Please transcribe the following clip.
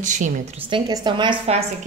Centímetros. Tem questão mais fácil aqui.